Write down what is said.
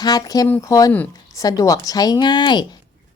ชาติเข้มข้น สะดวกใช้ง่าย